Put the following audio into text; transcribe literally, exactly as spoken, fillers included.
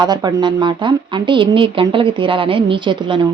ఆధారపడి అనమాట. అంటే ఎన్ని గంటలకి తీరాలనేది మీ చేతుల్లోనే.